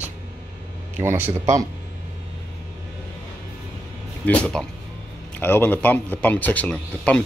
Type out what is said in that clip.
You want to see the pump? This is the pump. I open the pump, the pump is excellent. The pump.